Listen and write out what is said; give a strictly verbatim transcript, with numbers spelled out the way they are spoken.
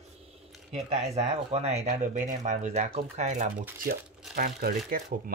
Hiện tại giá của con này đang được bên em bán với giá công khai là một triệu, Pancreas hộp.